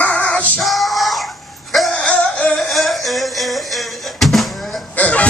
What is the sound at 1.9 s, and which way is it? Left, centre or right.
Music, centre.